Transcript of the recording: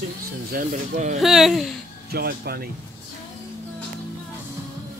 Simpsons then, but it weren't. Jive Bunny.